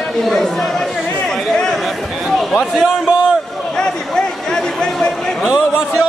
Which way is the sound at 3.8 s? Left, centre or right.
Centre.